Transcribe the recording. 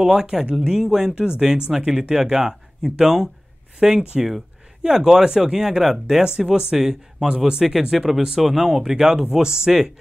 Coloque a língua entre os dentes naquele TH. Então, thank you. E agora, se alguém agradece você, mas você quer dizer para a pessoa: "Não, obrigado você."